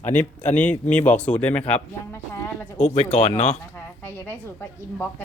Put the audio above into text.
อันนี้มีบอกสูตรได้ไหมครับ ยังนะคะ เราจะ อุบไว้ก่อนเนาะ นะคะ ใครอยากได้สูตรก็ inbox.